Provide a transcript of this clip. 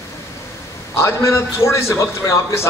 आज मैं ना थोड़े से वक्त में आपके साथ।